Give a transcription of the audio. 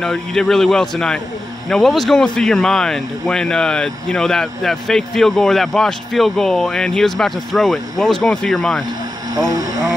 You did really well tonight. Now, what was going through your mind when, you know, that fake field goal or that botched field goal and he was about to throw it? What was going through your mind? Oh,